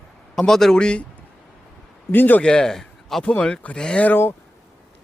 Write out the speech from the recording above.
한마디로 우리 민족의 아픔을 그대로.